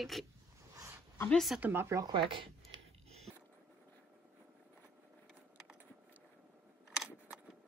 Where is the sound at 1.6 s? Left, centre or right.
Right.